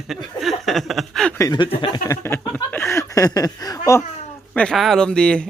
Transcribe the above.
ไม่รู้จัก โอ้แม่ค้าอารมณ์ดี